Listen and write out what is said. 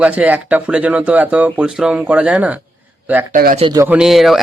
গাছে একটা ফুলের জন্য তো এত পরিশ্রম করা যায় না। তো একটা গাছে যখনই এরা।